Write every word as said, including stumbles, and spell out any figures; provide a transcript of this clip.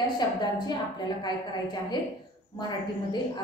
त्या शब्दांचे आपल्याला काय करायचे आहेत, मराठीमध्ये.